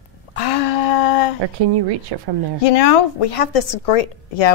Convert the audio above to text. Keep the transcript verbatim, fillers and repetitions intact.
Uh, Or can you reach it from there? You know, we have this great, yeah,